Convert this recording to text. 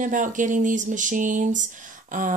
About getting these machines.